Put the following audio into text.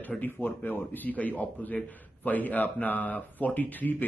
34 पे और इसी का ही ऑपोजिट अपना 43 पे।